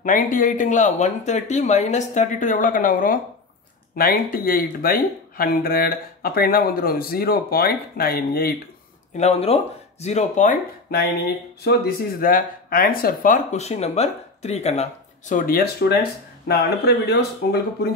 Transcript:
98ங்களா? 130 minus 32 எவ்வளோ கண்ணா வரும்? 98 by 100. அப்போ என்ன வந்துடும்? 0.98. என்ன வந்துடும்? 0.98. So this is the answer for question number 3 Kanna. So dear students, நான் அனுப்புகிற வீடியோஸ் உங்களுக்கு புரிஞ்சு.